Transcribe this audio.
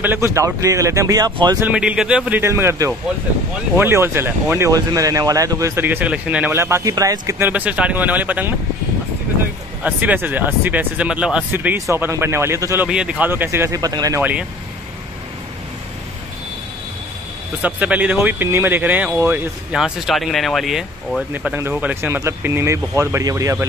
पहले कुछ doubt clear कर लेते हैं। भैया आप होलसेल में डील करते हो या फिर रिटेल में करते हो? Only wholesale है, ओनली होलसेल में रहने वाला है। तो इस तरीके से कलेक्शन रहने वाला है। बाकी प्राइस कितने रुपए से स्टार्टिंग होने वाली है पतंग में? 80 पैसे से, 80 पैसे से मतलब 80 रुपये की 100 पतंग पड़ने वाली है। तो चलो भैया दिखा दो कैसे कैसे पतंग रहने वाली है। तो सबसे पहले देखो अभी पिन्नी में देख रहे हैं और इस यहाँ से स्टार्टिंग रहने वाली है। और इतने पतंग देखो कलेक्शन, मतलब पिन्नी में भी बहुत बढ़िया बढ़िया।